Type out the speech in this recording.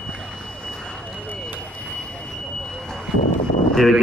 Here we go.